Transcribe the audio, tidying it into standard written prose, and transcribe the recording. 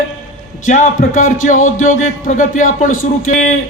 ज्या प्रकारची औद्योगिक प्रगती आपण सुरू केली.